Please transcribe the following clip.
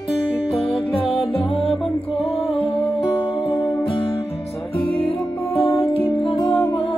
Ipaglalaban ko sa hirap at ginhawa.